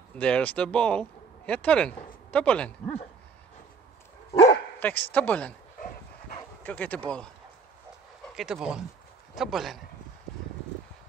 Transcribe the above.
There's the ball. Ja, ta den. Ta bollen. Rex, ta bollen. Go get the ball. Get the ball. Ta bollen.